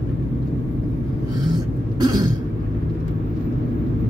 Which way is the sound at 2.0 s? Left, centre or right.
Centre.